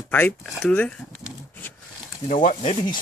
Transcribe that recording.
Pipe through there? You know what? Maybe he